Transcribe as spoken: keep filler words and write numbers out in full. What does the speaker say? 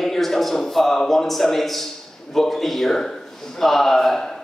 Years comes to uh, one and seven eighths book a year. Uh,